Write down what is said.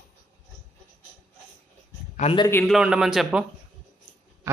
అందరికి ఇంట్లో ఉండమని చెప్పు.